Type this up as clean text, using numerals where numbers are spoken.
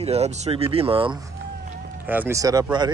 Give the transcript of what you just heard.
Dubs 3BB mom has me set up right here.